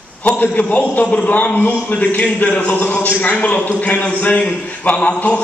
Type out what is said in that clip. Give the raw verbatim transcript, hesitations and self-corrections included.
האט ער געוואלט אבער בלייבן נאנט מיט די קינדער, ער זאל זיך כאטשיג איינמאל א טאג קענען זען, ווייל א טאכטער.